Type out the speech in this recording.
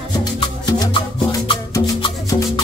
(no speech)